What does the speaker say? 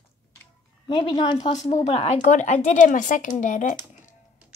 Maybe not impossible, but I did it in my second edit.